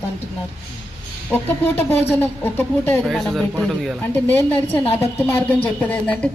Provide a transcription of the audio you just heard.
అంటున్నారు. ఒక్క పూట భోజనం, ఒక్క పూట అది మనం పెట్టేది. అంటే నేను నడిచే నా భక్తి మార్గం చెప్పేది ఏంటంటే,